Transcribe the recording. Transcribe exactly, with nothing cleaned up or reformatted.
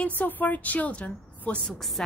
Of our children for success.